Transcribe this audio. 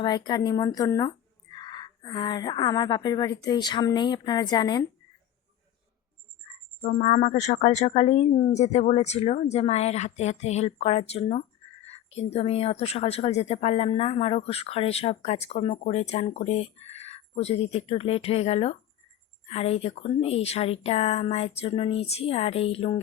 সবাইকার নিমন্ত্রণ। আর আমার বাপের বাড়ি তো এই সামনেই, আপনারা জানেন। তো মা আমাকে সকাল সকালই যেতে বলেছিল যে মায়ের হাতে হাতে হেল্প করার জন্য, কিন্তু আমি অত সকাল সকাল যেতে পারলাম না। আমারও ঘরে সব কাজকর্ম করে চান করে পুজো দিতে একটু লেট হয়ে গেল। আর এই দেখুন, এই শাড়িটা মায়ের জন্য নিয়েছি, আর এই লুঙ্গি।